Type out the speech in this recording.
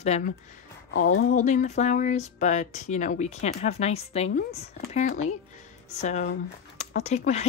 Them all holding the flowers, but you know, we can't have nice things apparently. So I'll take what I